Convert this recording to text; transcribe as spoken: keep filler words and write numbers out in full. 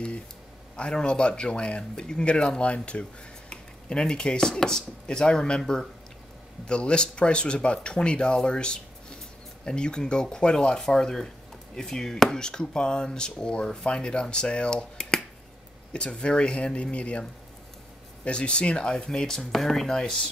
I don't know about Joann, but you can get it online too. In any case, it's as I remember, the list price was about twenty dollars, and you can go quite a lot farther if you use coupons or find it on sale. It's a very handy medium. As you've seen, I've made some very nice